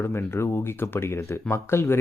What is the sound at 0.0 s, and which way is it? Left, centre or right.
Speech, left.